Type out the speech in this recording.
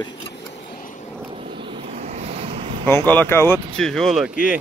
Vamos colocar outro tijolo aqui.